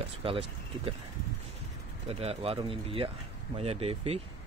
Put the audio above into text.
Suka les juga. Itu ada warung India, Maya Devi.